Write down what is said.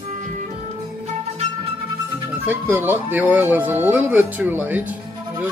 I think the oil is a little bit too light. It